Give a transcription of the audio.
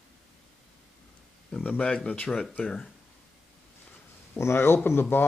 And the magnet's right there. When I open the box,